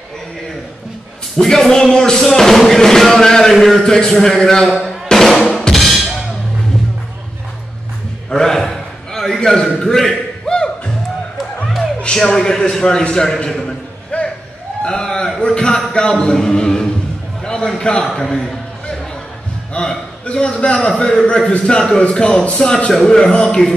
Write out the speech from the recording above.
We got one more song. We're going to get on out of here. Thanks for hanging out. All right. Oh, you guys are great. Shall we get this party started, gentlemen? All right, we're Cock Goblin. Goblin Cock, I mean. All right. This one's about my favorite breakfast taco. It's called Sacha. We're honky from